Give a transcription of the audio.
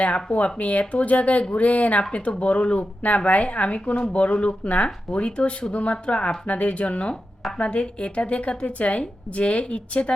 আপু আপনি এত জায়গায় ঘুরেন, আপনি তো বড় লোক। না ভাই, আমি কোনো বড় লোক না, ঘুরি তো শুধুমাত্র আপনাদের জন্য। আপনাদের এটা দেখাতে চাই যে ইচ্ছে।